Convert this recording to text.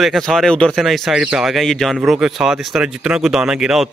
देखें सारे उधर से ना इस साइड पे आ गए। ये जानवरों के साथ इस तरह जितना कोई दाना गिरा होता।